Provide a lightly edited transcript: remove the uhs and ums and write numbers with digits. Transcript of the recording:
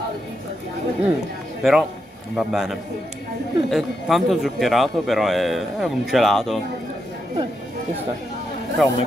Però va bene. È tanto zuccherato, però è un gelato. Ci sta. Però mi